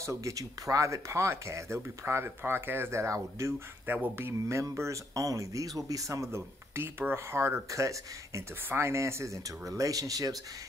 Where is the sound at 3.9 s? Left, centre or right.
Right.